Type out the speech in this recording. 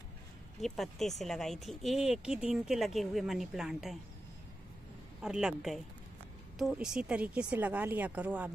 ये पत्ते से लगाई थी। ये एक ही दिन के लगे हुए मनी प्लांट हैं और लग गए। तो इसी तरीके से लगा लिया करो आप।